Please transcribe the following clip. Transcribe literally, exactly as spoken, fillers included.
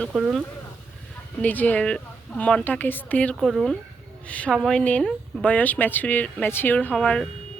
করুন, নিজের মনটাকে স্থির করুন, সময় নিন। বয়স ম্যাচিউর ম্যাচিউর হওয়ার।